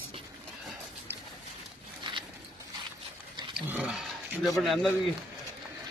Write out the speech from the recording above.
చెప్పండి అందరికీ.